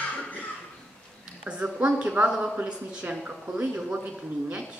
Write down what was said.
Закон Ківалова-Колесніченка, коли його відмінять?